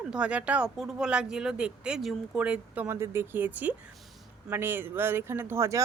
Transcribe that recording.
ধ্বজাটা অপূর্ব লাগছিল দেখতে, জুম করে তোমাদের দেখিয়েছি। মানে এখানে ধ্বজা।